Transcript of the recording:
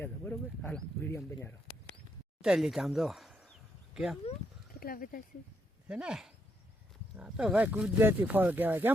બરોબર, હાલો, વીડિયો બન્યા રહો. ઉતારી લીધા. આમ જો, કેમ? કેટલા બધા છે? છે ને? આ તો ભાઈ કુદરતી ફળ કહેવાય, કેમ?